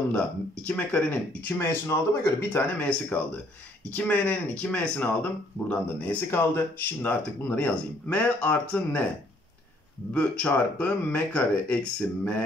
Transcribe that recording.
2m karenin 2m'sini aldığıma göre bir tane m'si kaldı. 2mn'nin 2m'sini aldım. Buradan da n'si kaldı. Şimdi artık bunları yazayım. M artı n çarpı m kare eksi m.